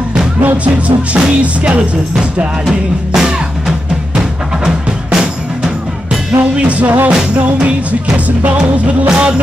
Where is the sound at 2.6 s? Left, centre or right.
Centre.